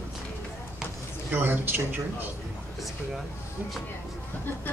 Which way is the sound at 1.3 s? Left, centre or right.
Right.